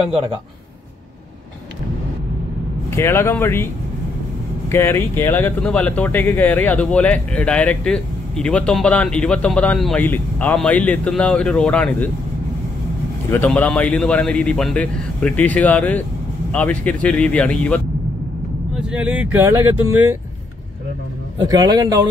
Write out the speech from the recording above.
കടക്കാം. കേളകം വഴി കയറി, കേളകത്തുനിന്ന് വലത്തോട്ടേക്ക് കയറി, അതുപോലെ ഡയറക്റ്റ് 29-ാം മൈൽ, ആ മൈലിൽ എത്തുന്ന ഒരു റോഡാണിത്. 29-ാം മൈൽ എന്ന് പറയുന്ന രീതി പണ്ട് ബ്രിട്ടീഷുകാർ ആവിഷ്കരിച്ച ഒരു രീതിയാണ്. എന്ന് വെച്ച് കഴിഞ്ഞാൽ കേളകത്തുനിന്ന് കേളകം ടൗൺ.